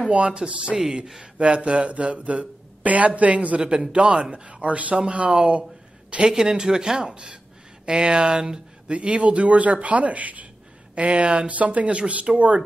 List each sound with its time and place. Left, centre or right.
0.1 s speech: right
2.8 s a man's voice: right
3.6 s speech: right
5.5 s a sound: right
6.3 s a man's voice: right
11.0 s a man's voice: right